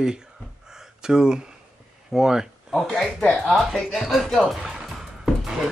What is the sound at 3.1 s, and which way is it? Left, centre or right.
Speech, centre.